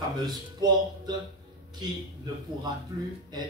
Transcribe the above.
Fameuse porte qui ne pourra plus être.